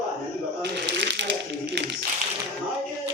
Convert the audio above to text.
Ng iba pang recreational activities. Michael.